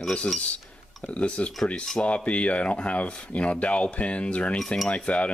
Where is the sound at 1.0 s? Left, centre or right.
Left.